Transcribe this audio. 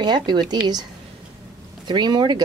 Happy with these. 3 more to go.